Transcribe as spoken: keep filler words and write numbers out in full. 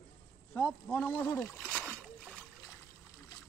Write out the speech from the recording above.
সব বন মাছ ওঠে।